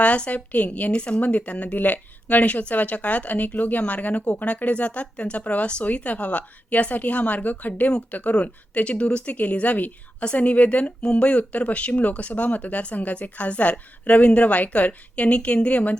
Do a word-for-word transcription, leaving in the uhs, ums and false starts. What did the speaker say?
बाळासाहेब ठेंग यांनी संबंधितांना दिलंय. गणेशोत्सवाच्या काळात अनेक लोक या मार्गानं कोकणाकडे जातात. त्यांचा प्रवास सोयीचा व्हावा यासाठी हा मार्ग खड्डेमुक्त करून त्याची दुरुस्ती केली जावी, असं निवेदन मुंबई उत्तर पश्चिम लोकसभा मतदारसंघाचे खासदार रवींद्र वायकर यांनी केंद्रीय मंत्री.